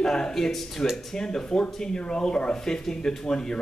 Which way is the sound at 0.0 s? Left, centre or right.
Centre.